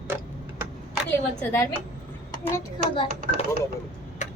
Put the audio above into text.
કેટલી વધશે ધાર્મિક? નથી ખબર.